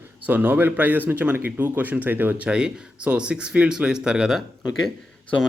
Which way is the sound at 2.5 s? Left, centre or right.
Centre.